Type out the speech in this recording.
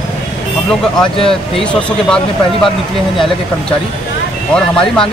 हम लोग आज 23 वर्षों के बाद में पहली बार निकले हैं न्यायालय के कर्मचारी और हमारी मांग।